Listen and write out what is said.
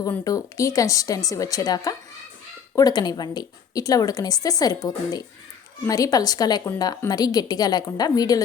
ఉంటూ ఈ కన్సిస్టెన్సీ వచ్చేదాకా ఉడకనివ్వండి. ఇట్లా ఉడకనిస్తే సరిపోతుంది. మరీ పలుచగా లేకుండా మరీ గట్టిగా లేకుండా వీడియోలో.